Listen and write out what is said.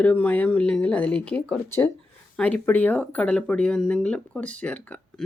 ഒരു മയമില്ലെങ്കിൽ അതിലേക്ക് കുറച്ച് അരിപ്പൊടിയോ കടലപ്പൊടിയോ എന്തെങ്കിലും കുറച്ച് ചേർക്കാം.